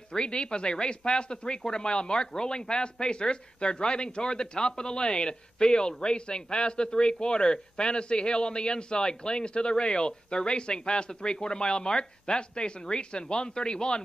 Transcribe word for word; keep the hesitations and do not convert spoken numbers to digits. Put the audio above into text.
Three deep as they race past the three-quarter mile mark, rolling past Pacers. They're driving toward the top of the lane. Field racing past the three-quarter. Fantasy Hill on the inside clings to the rail. They're racing past the three-quarter mile mark. That station reached in one thirty-one.